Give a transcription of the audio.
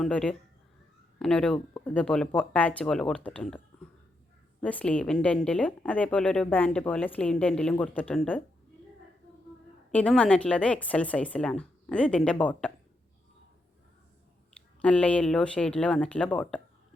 കൊണ്ടൊരു അങ്ങനെ ഒരു ഇതുപോലെ പാച്ച് പോലെ കൊടുത്തിട്ടുണ്ട്. ഇത് സ്ലീവിന്റെ എൻഡിൽ അതേപോലെ ഒരു ബാൻഡ് പോലെ സ്ലീവിന്റെ എൻഡിലും കൊടുത്തിട്ടുണ്ട്. ഇതും വന്നിട്ടുള്ളത് XL സൈസിലാണ്. അത് ഇതിന്റെ ബോട്ടം നല്ല യെല്ലോ ഷെയ്ഡിൽ വന്നിട്ടുള്ള ബോട്ടം.